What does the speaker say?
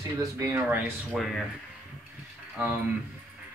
See this being a race where